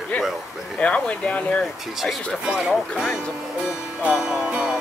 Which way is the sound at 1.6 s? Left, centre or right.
Centre.